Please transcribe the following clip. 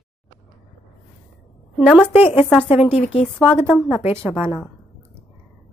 నమస్తే, SR7 టీవీకి స్వాగతం. నా పేరు షబానా.